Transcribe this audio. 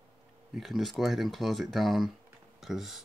You can just go ahead and close it down because